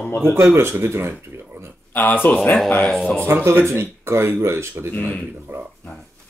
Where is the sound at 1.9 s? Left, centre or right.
Left.